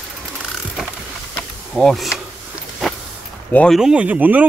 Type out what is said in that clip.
아씨. 와, 이런 거 이제 못 내려.